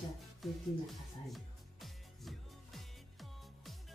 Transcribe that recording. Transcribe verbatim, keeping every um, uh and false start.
这今年还三。